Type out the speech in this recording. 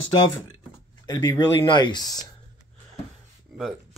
Stuff, it'd be really nice. But